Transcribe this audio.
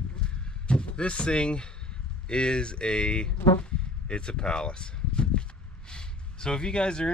This thing is it's a palace. So if you guys are